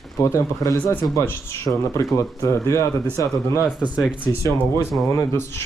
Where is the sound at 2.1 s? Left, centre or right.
Left.